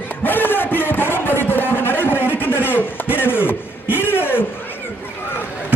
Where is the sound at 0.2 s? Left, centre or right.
Left.